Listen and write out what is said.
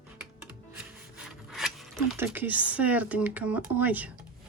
Ось такий з серденьками. Ой.